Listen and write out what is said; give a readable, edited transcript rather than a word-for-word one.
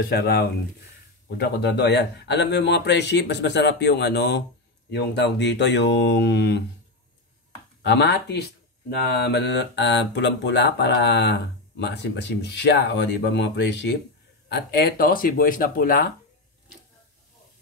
Siya round. Kudra-kudrado, ayan. Alam mo yung mga friendship, mas masarap yung ano, yung tawag dito, yung kamatis na pulang-pula para maasim-asim siya, o di ba mga friendship? At eto, sibuyas na pula.